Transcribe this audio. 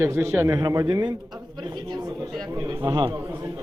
Як звичайний громадянин. А вы спросите, Ага.